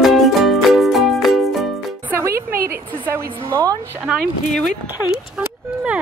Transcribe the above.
So we've made it to Zoe's launch and I'm here with Kate and Meg.